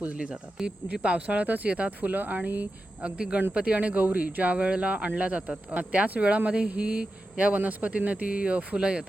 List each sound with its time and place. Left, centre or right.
0.0 s speech: right
3.0 s speech: right